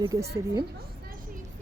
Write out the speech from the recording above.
Göstereyim.